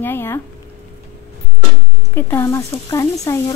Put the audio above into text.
Ya. Kita masukkan sayur.